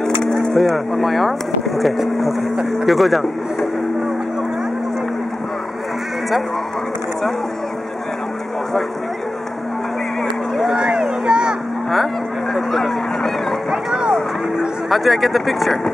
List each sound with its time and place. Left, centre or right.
0.6 s speech: centre
10.7 s a sound: right
12.7 s speech: centre
14.9 s speech: centre